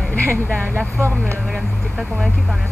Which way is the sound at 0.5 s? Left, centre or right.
Right.